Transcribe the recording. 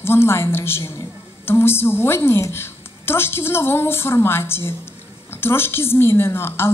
В онлайн режимі. Тому сьогодні трошки в новому форматі, трошки змінено, але.